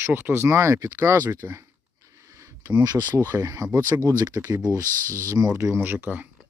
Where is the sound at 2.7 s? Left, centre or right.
Right.